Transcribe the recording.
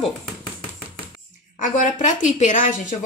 Agora, pra temperar, gente, eu vou